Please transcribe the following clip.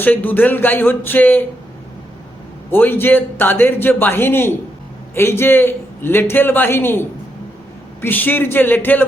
সেই দুধেল গাই হচ্ছে ওই যে তাদের যে বাহিনী, এই যে লেঠেল বাহিনী, পিসির যে লেঠেল।